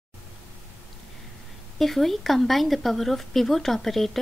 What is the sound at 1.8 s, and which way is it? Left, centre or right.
Speech, centre.